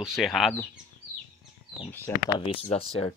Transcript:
Cerrado. Vamos tentar ver se dá certo.